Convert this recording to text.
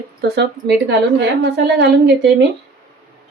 तसं मीठ घालून घ्या. मसाला घालून घेते मी.